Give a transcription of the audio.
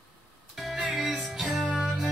These.